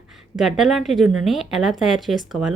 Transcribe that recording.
గడ్డలాంటి జున్నుని ఎలా తయారు చేసుకోవాలో.